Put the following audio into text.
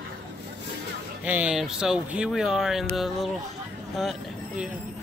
And so here we are in the little hut.